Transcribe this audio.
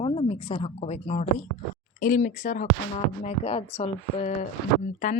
Mixer ಹಾಕ್ಕೋಬೇಕು ನೋಡಿರಿ. ಇಲ್ಲಿ ಮಿಕ್ಸರ್ ಹಾಕ್ಕೊಂಡಾದ್ಮ್ಯಾಗ ಅದು ಸ್ವಲ್ಪ.